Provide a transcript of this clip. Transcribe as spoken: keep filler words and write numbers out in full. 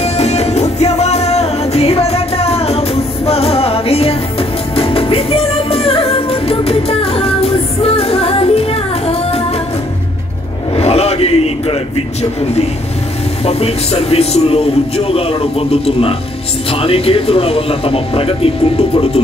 ఉద్యమాల జీవగడ్డ ఉస్మానియా, విద్యలమ్మ ముద్దు బిడ్డ ఉస్మానియా. అలాగే ఇక్కడ విద్య పొంది పబ్లిక్ సర్వీసుల్లో ఉద్యోగాలను పొందుతున్న స్థానికేతరుల వల్ల తమ ప్రగతి కుంటుపడుతుంది.